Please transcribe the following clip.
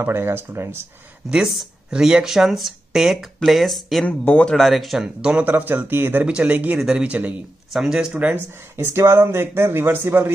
पड़ेगा students. This reactions take place in both direction, दोनों तरफ चलती है, इधर भी चलेगी और इधर भी चलेगी, समझे स्टूडेंट्स। इसके बाद हम देखते हैं रिवर्सिबल।